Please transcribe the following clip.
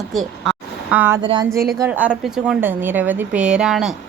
ആദരാഞ്ജലികൾ അർപ്പിച്ചുകൊണ്ട് നിരവധി പേരാണ്.